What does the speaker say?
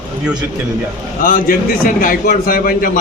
नियोजित केलेली आहे. जगदीश शेठ गायकवाड साहेबांच्या.